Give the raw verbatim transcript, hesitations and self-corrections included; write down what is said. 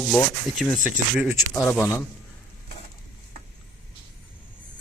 Doblo iki bin sekiz bir üç arabanın.